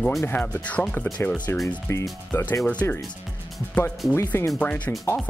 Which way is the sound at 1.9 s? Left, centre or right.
Left.